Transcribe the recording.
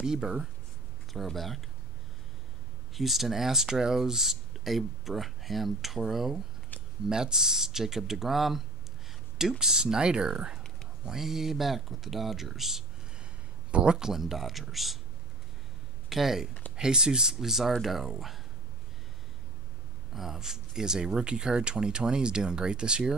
Bieber, throwback. Houston Astros, Abraham Toro. Mets, Jacob deGrom. Duke Snider, way back with the Dodgers. Brooklyn Dodgers. Okay, Jesus Luzardo is a rookie card, 2020. He's doing great this year.